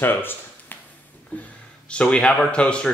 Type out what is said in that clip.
Toast. So we have our toaster.